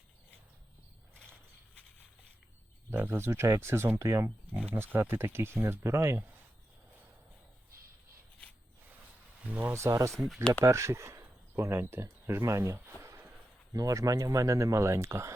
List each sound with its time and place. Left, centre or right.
2.9 s speech: right
4.5 s speech: right
4.8 s speech: right
9.5 s speech: right
9.7 s speech: right
13.7 s speech: right